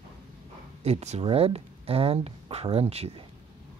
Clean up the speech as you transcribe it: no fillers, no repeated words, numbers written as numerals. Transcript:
It's red and crunchy.